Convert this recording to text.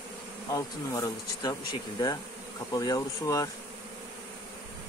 6 numaralı çıta bu şekilde kapalı yavrusu var.